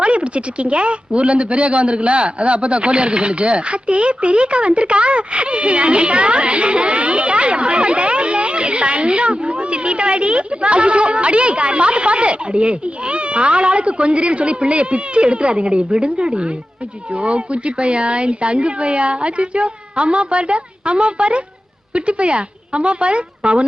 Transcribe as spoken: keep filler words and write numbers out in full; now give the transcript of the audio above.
கோழியை பிடிச்சிட்டு இருக்கீங்க? ஊர்ல இருந்து பெரிய அக்கா வந்திருக்குல, அதான் அப்பதான் கோழியா இருக்கு சொல்லுச்சு. அத்தே, பெரியக்கா வந்திருக்கா. அக்கா, எப்ப வந்த? என் தங்கம் சித்திட்ட வாடி. ஐயோ அடியே, பாத்து பாத்து. அடியே, ஆளாளுக்கு கொஞ்சிரின்னு சொல்லி பிள்ளைய பிச்சு எடுத்துறாதீங்கடி, விடுங்கடி. அச்சோ குட்டி பையா, என் தங்கு பையா, அச்சோ அம்மா பாருடா, அம்மா பாரு, குட்டி பையா, அம்மா பாரு. பவுன்.